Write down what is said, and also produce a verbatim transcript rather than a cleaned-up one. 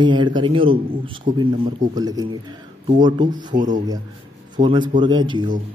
Add करेंगे और उसको भी नंबर को ऊपर लिखेंगे। टू और टू फोर हो गया, फोर में से फोर हो गया जीरो।